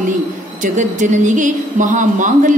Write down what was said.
ಜಗಜ್ಜನನಿಗೆ ಮಹಾಮಾಂಗಲ್ಯ.